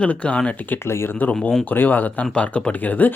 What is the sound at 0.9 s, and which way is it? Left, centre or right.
Speech, left.